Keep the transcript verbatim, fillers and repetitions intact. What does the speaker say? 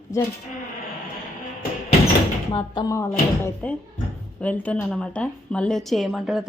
జరి మా అత్తమ్మ వాళ్ళతో అయితే వెళ్తున్నాను అనమాట. మళ్ళీ వచ్చి ఏమంటాడో.